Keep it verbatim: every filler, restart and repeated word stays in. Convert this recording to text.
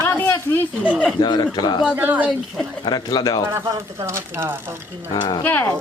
দাও আর এক ঠেলা, আর এক ঠেলা দাও। হ্যাঁ। কে?